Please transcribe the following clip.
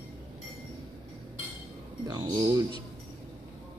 Download.